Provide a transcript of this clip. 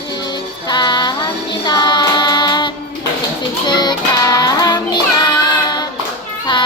축하합니다. 생신 축하합니다.